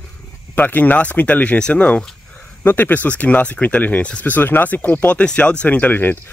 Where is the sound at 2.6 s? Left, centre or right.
Left.